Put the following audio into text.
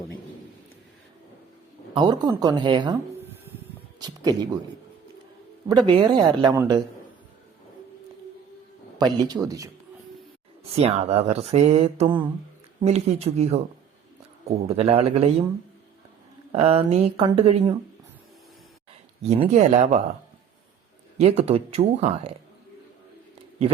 തോന്നി. അവർ കോൻ കോൻ ഹേ ഹാ? ചിപ്കലി ബോലി. ഇവിടെ വേറെ ആരെല്ലാമുണ്ട്? പല്ലി ചോദിച്ചു. സ്യാദാതർ സേ തും മിൽ he Chuki ഹോ. കൂടുതൽ ആളുകളെയും നീ കണ്ടു കഴിഞ്ഞു. ഇൻകെ അലാവ ഏക് തോ ചൂഹാ ഹെ.